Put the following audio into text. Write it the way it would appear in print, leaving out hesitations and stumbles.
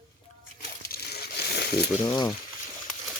ถืกบ่เนาะ